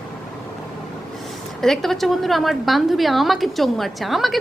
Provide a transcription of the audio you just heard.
দেখতে পাচ্ছ বন্ধুরা, আমার বান্ধবী আমাকে চোখ মারছে, আমাকে।